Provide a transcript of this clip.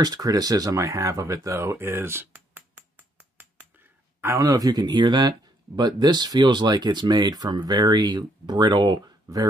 First criticism I have of it, though, is I don't know if you can hear that, but this feels like it's made from very brittle, very